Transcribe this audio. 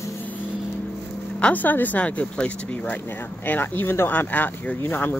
Outside is not a good place to be right now. And even though I'm out here, you know, I'm